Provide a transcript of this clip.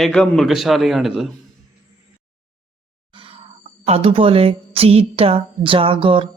ഏക മൃഗശാലയാണിത്. അതുപോലെ cheetah, Jaguar.